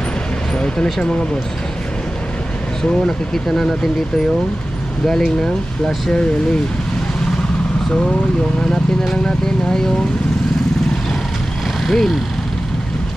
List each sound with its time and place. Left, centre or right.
5.0 s speech: centre
9.0 s speech: centre
11.8 s vehicle: centre